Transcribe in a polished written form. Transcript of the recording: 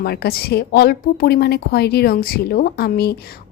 আমার কাছে অল্প পরিমাণে খয়েরি রং ছিল, আমি